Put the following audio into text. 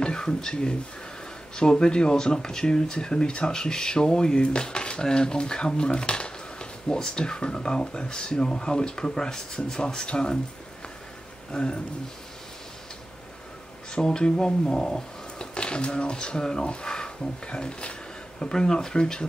Different to you. So a video is an opportunity for me to actually show you on camera what's different about this, you know, how it's progressed since last time. So I'll do one more and then I'll turn off. Okay, I bring that through to the